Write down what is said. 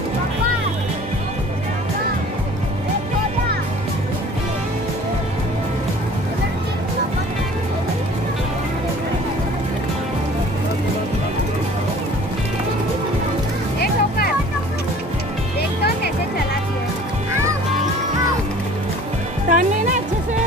Turn लेना अच्छे से।